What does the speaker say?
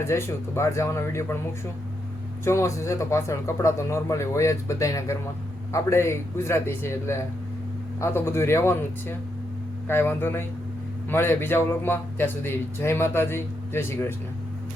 જઈશું તો બહાર જવાના વિડીયો પણ મૂકશું. ચોમાસું છે તો પાછળ કપડાં તો નોર્મલી હોય જ બધાના ઘરમાં. આપણે ગુજરાતી છે એટલે આ તો બધું રહેવાનું જ છે. કાંઈ વાંધો નહીં, મળીએ બીજા વ્લોગમાં. ત્યાં સુધી જય માતાજી, જય શ્રી કૃષ્ણ.